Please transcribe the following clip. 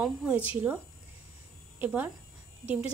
কম হয়েছিল। এবার ডিমটা।